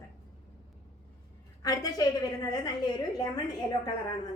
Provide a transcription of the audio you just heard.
അടുത്ത ഷെയ്ഡ് വരുന്നത് നല്ലൊരു ലെമൺ യെല്ലോ കളറാണ്.